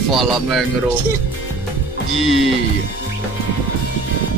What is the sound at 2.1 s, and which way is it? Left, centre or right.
Music, right.